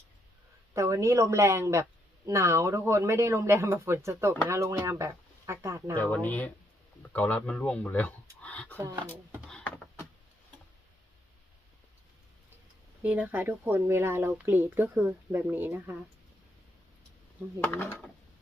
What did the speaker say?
แต่วันนี้ลมแรงแบบหนาวทุกคนไม่ได้ลมแรงแบบฝนจะตกนะลมแรงแบบอากาศหนาว แต่วันนี้เกาลัดมันร่วงหมดแล้ว ใช่ นี่นะคะ ทุกคนเวลาเรากรีดก็คือแบบนี้นะคะมองเห็นไหม?